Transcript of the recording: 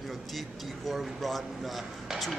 Deep D core. We brought in two